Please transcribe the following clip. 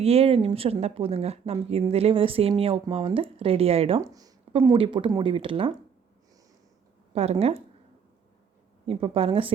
7 நிமிஷம் இருந்தால் போதுங்க. நமக்கு இதிலே வந்து சேமியா உப்புமா வந்து ரெடி ஆகிடும். இப்போ மூடி போட்டு மூடி விட்டுடலாம். பாருங்கள், இப்போ பாருங்கள்.